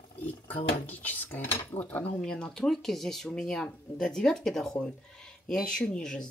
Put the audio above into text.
Экологическая. Вот она у меня на тройке. Здесь у меня до девятки доходит. Я еще ниже.